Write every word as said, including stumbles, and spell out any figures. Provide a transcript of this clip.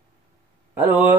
Hallo.